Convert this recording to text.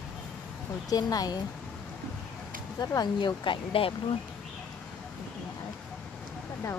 Ở trên này rất là nhiều cảnh đẹp luôn. Bắt đầu.